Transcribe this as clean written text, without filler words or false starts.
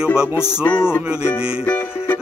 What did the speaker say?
Bagunçou meu lelê.